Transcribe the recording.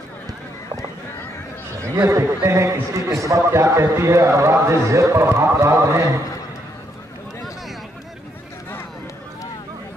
चलिए देखते हैं किसकी किस्मत क्या कहती है। अनुराग जी जेब पर हाथ डाल रहे हैं।